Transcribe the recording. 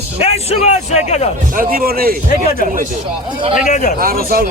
এই সুভাষ 1000। 1000। 1000।